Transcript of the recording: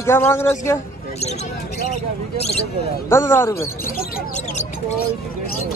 क्या मांग रहे हैं इसके? 10,000 रुपये।